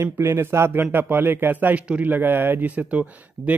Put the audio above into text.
Play ने 7 घंटा पहले एक ऐसा स्टोरी लगाया है जिसे तो देख।